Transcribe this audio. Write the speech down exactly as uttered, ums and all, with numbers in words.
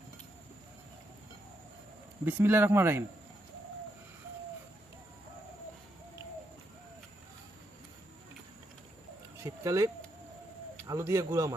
বিসমিল্লাহির রহমানির রহিম। শীতকালে আলু দিয়ে গুঁড়া মাছ।